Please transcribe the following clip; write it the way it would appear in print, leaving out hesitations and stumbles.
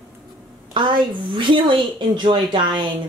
I really enjoy dyeing.